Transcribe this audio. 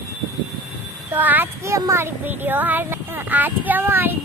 तो आज की हमारी वीडियो है, आज की हमारी।